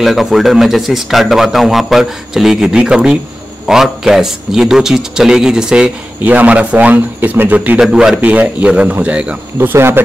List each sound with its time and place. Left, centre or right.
0.0 s a man's voice: centre
7.8 s a man's voice: centre
8.2 s a man's voice: centre
9.6 s speech: right